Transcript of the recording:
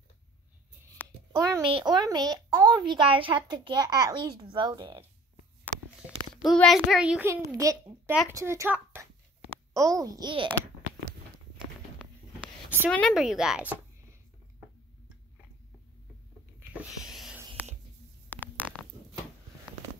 Or me, or me. All of you guys have to get at least voted. Blue Raspberry, you can get back to the top. Oh, yeah. So remember, you guys.